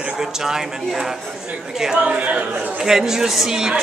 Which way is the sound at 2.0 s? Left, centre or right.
Right.